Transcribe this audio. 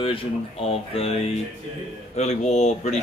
Version of the early war British.